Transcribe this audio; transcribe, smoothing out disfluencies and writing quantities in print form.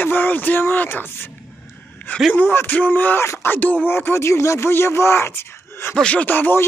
Ultimatus. Remove it from earth. I do work with you, not воевать. Потому что того.